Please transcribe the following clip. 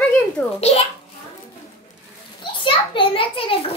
কিন্তু। কি সব পেনেছে রে।